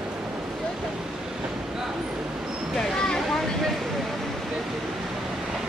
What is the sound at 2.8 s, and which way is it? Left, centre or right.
Speech, centre.